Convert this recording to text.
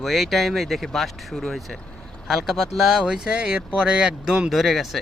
এই টাইমেই দেখি বাস্ট শুরু হয়েছে, হালকা পাতলা হয়েছে, এরপরে একদম ধরে গেছে।